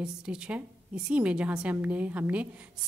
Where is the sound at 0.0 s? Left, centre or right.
Centre.